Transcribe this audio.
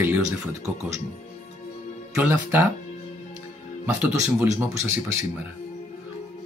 Τελείως διαφορετικό κόσμο. Και όλα αυτά με αυτό το συμβολισμό που σας είπα σήμερα.